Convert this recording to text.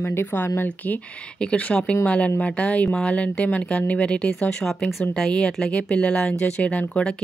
అండి ఫార్మల్ కి. ఇక్కడ షాపింగ్ మాల్ అన్నమాట. ఈ మాల్ అంటే మనకి అన్ని varieties of shoppings ఉంటాయి. అట్లాగే పిల్లలు ఎంజాయ్ చేయడానికి కూడా.